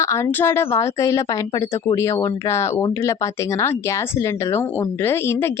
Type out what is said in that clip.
அன்றாட வாழ்க்கையில் பயன்படுத்தக்கூடிய ஒன்றில் பார்த்தீங்கன்னா கேஸ் சிலிண்டரும் ஒன்று. இந்த.